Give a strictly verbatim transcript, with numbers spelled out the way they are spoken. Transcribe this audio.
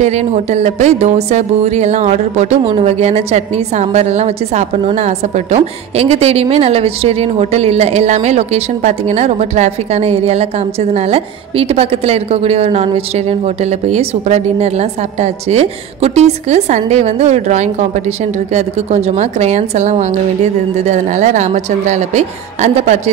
Vegetarian ஹோட்டலில் போய் தோசை பூரி எல்லாம் ஆர்டர் போட்டு மூணு வகையான சட்னி சாம்பார் எல்லாம் வச்சு சாப்பிட்ணுன்னு ஆசைப்பட்டோம். எங்கே தேடியுமே நல்ல வெஜிடேரியன் ஹோட்டல் இல்லை. எல்லாமே லொக்கேஷன் பார்த்தீங்கன்னா ரொம்ப டிராஃபிக்கான ஏரியாவில் காமிச்சதுனால வீட்டு பக்கத்தில் இருக்கக்கூடிய ஒரு நான் வெஜிடேரியன் ஹோட்டலில் போய் சூப்பராக டின்னர்லாம் சாப்பிட்டாச்சு. குட்டீஸ்க்கு சண்டே வந்து ஒரு டிராயிங் காம்படிஷன் இருக்குது. அதுக்கு கொஞ்சமாக க்ரையான்ஸ் எல்லாம் வாங்க வேண்டியது இருந்தது. அதனால் ராமச்சந்திராவில் போய் அந்த பர்ச்சேஸ்.